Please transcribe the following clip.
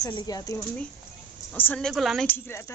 से लेके आती मम्मी, और संडे को लाना ही ठीक रहता है।